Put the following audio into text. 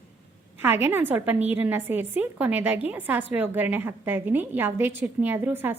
ಹಾಗೆ ನಾನು ಸ್ವಲ್ಪ ನೀರನ್ನು ಸೇರಿಸಿ ಕೊನೆಯದಾಗಿ ಸಾಸಿವೆ ಒಗ್ಗರಣೆ ಹಾಕ್ತಾಯಿದ್ದೀನಿ. ಯಾವುದೇ ಚಟ್ನಿ ಆದರೂ ಸಾಸಿವೆ.